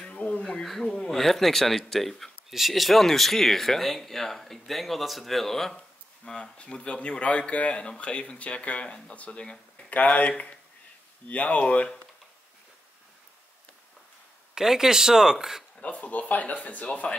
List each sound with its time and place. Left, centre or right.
0.3 s a sound: centre
0.7 s speech: centre
5.8 s a sound: centre
6.7 s speech: left
9.9 s speech: left
14.5 s speech: centre
15.8 s speech: left